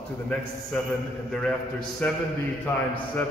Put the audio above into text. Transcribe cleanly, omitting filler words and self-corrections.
To the next 7, and thereafter 70 times 7.